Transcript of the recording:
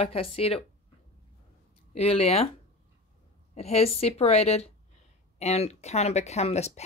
Like I said earlier, it has separated and kind of become this